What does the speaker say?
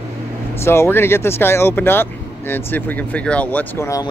So we're gonna get this guy opened up and see if we can figure out what's going on.